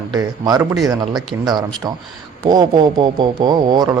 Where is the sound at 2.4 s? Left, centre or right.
Centre.